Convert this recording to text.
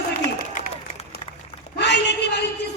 काय लेकी बाळींची?